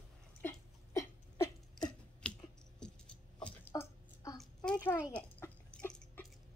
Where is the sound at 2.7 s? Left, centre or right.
Centre.